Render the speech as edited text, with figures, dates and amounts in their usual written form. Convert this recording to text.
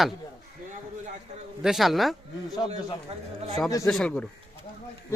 দেশাল না? সব দেশাল গরু।